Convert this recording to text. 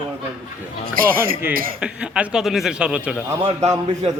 কোন কি আজ কত নিচের সর্বোচ্চটা? আমার দাম বেশি আছে।